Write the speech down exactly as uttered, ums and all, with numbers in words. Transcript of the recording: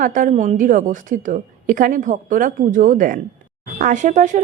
মাতার মন্দির অবস্থিত। এখানে ভক্তরা পুজোও দেন। আশেপাশের।